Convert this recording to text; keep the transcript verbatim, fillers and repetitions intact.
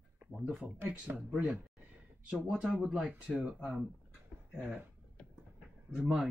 Wonderful, excellent, brilliant. So what I would like to um, uh, remind.